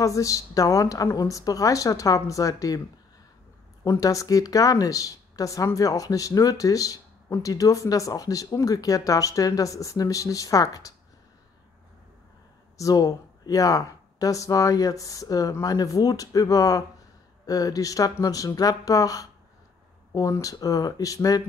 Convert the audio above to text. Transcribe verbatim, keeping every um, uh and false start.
Sich dauernd an uns bereichert haben seitdem. Und das geht gar nicht. Das haben wir auch nicht nötig. Und die dürfen das auch nicht umgekehrt darstellen. Das ist nämlich nicht Fakt. So, ja, das war jetzt äh, meine Wut über äh, die Stadt Mönchengladbach. Und äh, ich melde